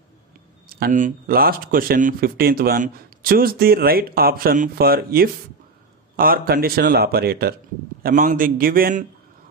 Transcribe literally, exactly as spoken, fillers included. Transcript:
And last question, fifteenth one, choose the right option for if or conditional operator. Among the given